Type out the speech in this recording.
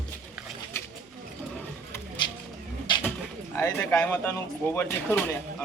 આ રીતે ગાય માતાનું ગોબર જે ખરું ને.